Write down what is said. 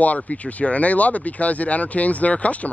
Water features here, and they love it because it entertains their customers.